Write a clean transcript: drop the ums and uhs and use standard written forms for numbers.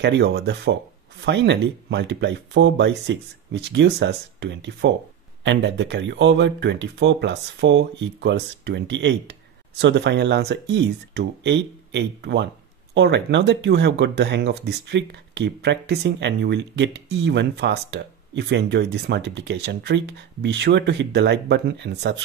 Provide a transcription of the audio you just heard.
Carry over the 4. Finally, multiply 4 by 6, which gives us 24. And at the carryover, 24 plus 4 equals 28. So the final answer is 2881. Alright, now that you have got the hang of this trick, keep practicing and you will get even faster. If you enjoyed this multiplication trick, be sure to hit the like button and subscribe.